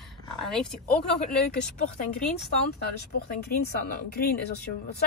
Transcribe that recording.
Nou, dan heeft hij ook nog het leuke sport- en green stand. Nou, de sport- en green stand. Nou, green is als je wat